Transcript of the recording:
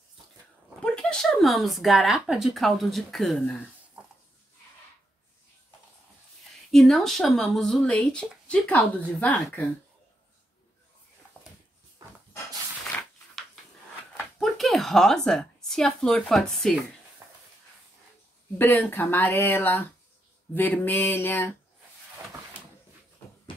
Por que chamamos garapa de caldo de cana? E não chamamos o leite de caldo de vaca? Por que rosa, se a flor pode ser branca, amarela, vermelha?